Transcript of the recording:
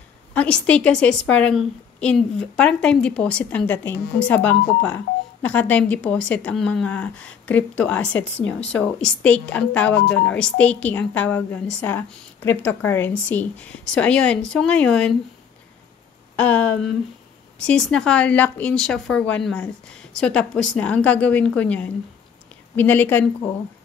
Ang stake kasi is parang time deposit ang dating. Kung sa bangko pa, naka-time deposit ang mga crypto assets nyo. So, stake ang tawag doon or staking ang tawag doon sa cryptocurrency. So, ayun. So, ngayon, since naka-lock in siya for one month, so tapos na. Ang gagawin ko niyan, binalikan ko.